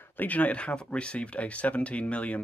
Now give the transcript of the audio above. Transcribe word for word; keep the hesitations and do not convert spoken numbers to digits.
Leeds United have received a seventeen million.